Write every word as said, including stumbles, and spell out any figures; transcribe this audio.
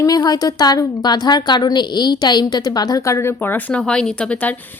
হয়তো তার বাধার কারণে, এই টাইমটাতে বাধার কারণে পড়াশোনা হয়নি, তবে তার।